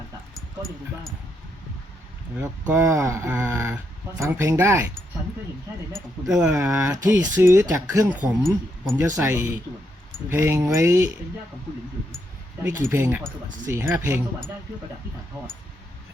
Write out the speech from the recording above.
ต่างๆก็ยังรู้บ้าง แล้วก็ ฟังเพลงได้ ฉันเคยเห็นแค่ในแม่ของคุณ ที่ซื้อจากเครื่องผม ผมจะใส่ เพลงไว้ เป็นญาติของคุณหลินหรือ ไม่กี่เพลงอ่ะสี่ห้าเพลง สวรรค์ได้เครื่องประดับที่ถ่ายทอด